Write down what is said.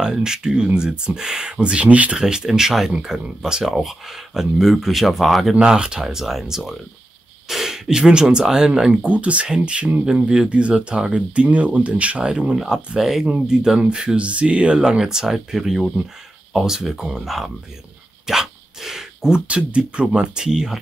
Allen Stühlen sitzen und sich nicht recht entscheiden können, was ja auch ein möglicher Waage-Nachteil sein soll. Ich wünsche uns allen ein gutes Händchen, wenn wir dieser Tage Dinge und Entscheidungen abwägen, die dann für sehr lange Zeitperioden Auswirkungen haben werden. Ja, gute Diplomatie hat